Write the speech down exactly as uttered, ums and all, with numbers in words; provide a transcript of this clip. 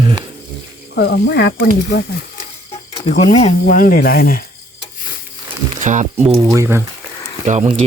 ข่อยออกมาหาคนดีกว่าค่ะ คือคนแม่วางได้หลายนะ ครับบุยมัน ดอกเมื่อกี้